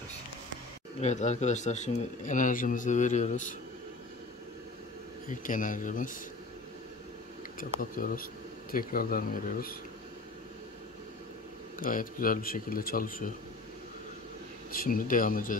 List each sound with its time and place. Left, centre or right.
1.0 s speech: centre
5.3 s speech: left
7.8 s speech: left
11.8 s speech: left
14.7 s speech: left